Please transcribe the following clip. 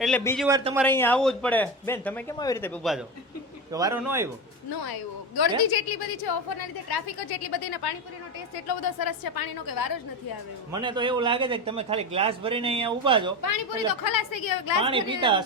એટલે બીજી વાર તમારે અહીંયા આવવું જ પડે. બેન, તમે કેમ આવી રીતે ઊભા છો? તો વારો ન આવ્યો? નો આવ્યો. ગળદી જેટલી બધી છે, ઓફરના લીધે ટ્રાફિક જ એટલી બધી ને પાણીપુરીનો ટેસ્ટ એટલો બધો સરસ છે પાણીનો કે વારો જ નથી આવ્યો. મને તો એવું લાગે છે કે તમે ખાલી ગ્લાસ ભરીને અહીંયા ઊભા છો. પાણીપુરી તો ખલાસ થઈ ગઈ, હવે ગ્લાસ પાણી પીતા.